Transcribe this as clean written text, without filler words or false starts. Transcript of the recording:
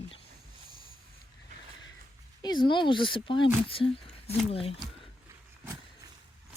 І знову засипаємо це землею.